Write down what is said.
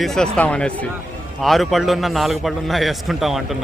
తీసేస్తాం అనేసి. 6 పళ్ళున్నా 4 పళ్ళున్నా వేసుకుంటాం అంటున్నారు.